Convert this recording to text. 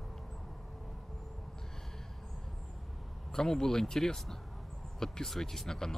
Кому было интересно, подписывайтесь на канал.